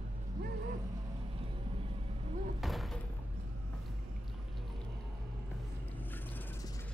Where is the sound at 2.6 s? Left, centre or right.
Centre.